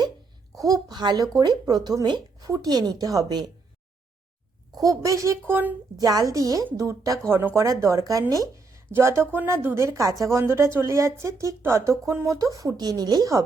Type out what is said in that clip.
খুব ভালো করে প্রথমে ফুটিয়ে নিতে হবে। খুব বেশিক্ষণ জাল দিয়ে দুধটা ঘন করার দরকার নেই। যতক্ষণ না দুধের কাঁচা গন্ধটা চলে যাচ্ছে ঠিক ততক্ষণ মতো ফুটিয়ে নিলেই হবে।